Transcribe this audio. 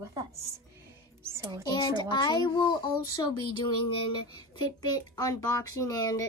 With us. So thanks for watching. I will also be doing an Fitbit unboxing and